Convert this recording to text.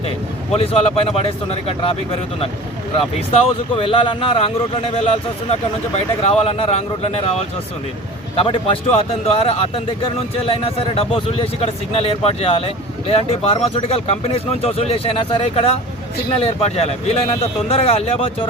Police వాళ్ళ పైన పడేస్తున్నారు, ఇక్కడ ట్రాఫిక్ పెరుగుతుందని. పిస్తా హౌస్కు వెళ్ళాలన్నా రాంగ్ రూట్లోనే వెళ్ళాల్సి వస్తుంది, అక్కడ నుంచి బయటకు రావాలన్నా రాంగ్ రూట్లోనే రావాల్సి వస్తుంది. కాబట్టి ఫస్ట్ అతని ద్వారా, అతని దగ్గర నుంచి అయినా సరే డబ్బు వసూలు చేసి ఇక్కడ సిగ్నల్ ఏర్పాటు చేయాలి. లేదంటే ఫార్మాస్యూటికల్ కంపెనీస్ నుంచి వసూలు చేసి అయినా సరే ఇక్కడ సిగ్నల్ ఏర్పాటు చేయాలి. వీలైనంత తొందరగా అలియాబాద్ చౌరస్తా.